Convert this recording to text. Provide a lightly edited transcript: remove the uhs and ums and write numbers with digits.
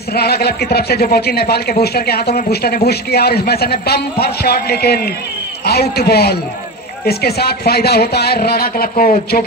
Rana club की तरफ से जो पहुंची नेपाल के बूस्टर के हाथों में, बूस्टर ने बूस्ट किया और इस मैच ने बम्पर शॉट लेकिन आउट बॉल। इसके साथ फायदा होता है राणा क्लब को जो।